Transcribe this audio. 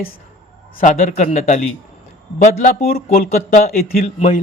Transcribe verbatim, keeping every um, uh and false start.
सादर करण्यात आली. बदलापूर, कोलकाता येथील महिला.